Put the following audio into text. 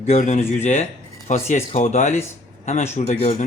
Gördüğünüz yüzeye facies caudalis, hemen şurada gördüğünüz.